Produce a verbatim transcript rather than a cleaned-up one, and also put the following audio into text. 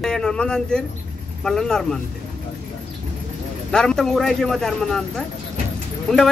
ಮಂದಂತೀರ್ ಮಲ್ಲ ನರ್ಮಂತೀರ್ ನರ್ಮ ಊರಾಜಿ ಮತ್ತೆ ಧರ್ಮನ ಅಂತ. ಉಂಡ.